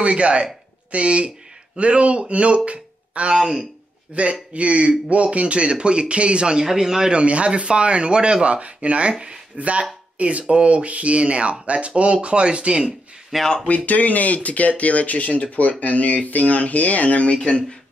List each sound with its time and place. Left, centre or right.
0.0 s speech: right
3.3 s speech: centre
4.1 s speech: right; by 7.1 s centre
7.1 s speech: right
13.3 s speech: centre
13.7 s speech: left
17.4 s speech: left